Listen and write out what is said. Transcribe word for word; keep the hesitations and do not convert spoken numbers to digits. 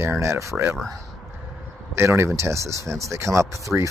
Staring at it forever. They don't even test this fence. They come up three.